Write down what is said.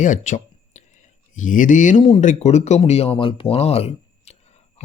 அச்சம். ஏதேனும் ஒன்றை கொடுக்க முடியாமல் போனால்.